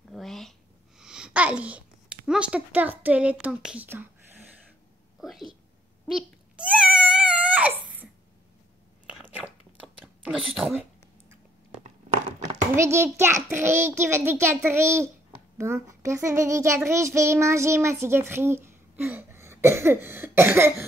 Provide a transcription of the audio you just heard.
Ouais. Allez, mange ta tartelette en cliquant. Oh, allez. Bip. Yes! Oh, c'est trop. Il veut des gâteries, qui veut des gâteries? Bon, personne veut des gâteries, je vais les manger, moi, ces gâteries.